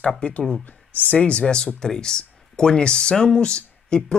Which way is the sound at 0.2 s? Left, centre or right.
Left.